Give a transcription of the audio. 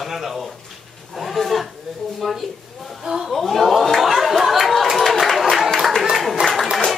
バナナを。ほんまに？